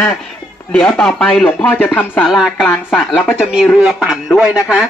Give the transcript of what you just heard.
เดี๋ยวต่อไปหลวงพ่อจะทำศาลากลางสระแล้วก็จะมีเรือปั่นด้วยนะคะ